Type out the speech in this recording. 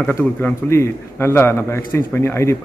கற்றுக் கொடுக்குறான்னு சொல்லி நல்லா நம்ம எக்ஸ்சேஞ்ச் பண்ணி ஐடியா.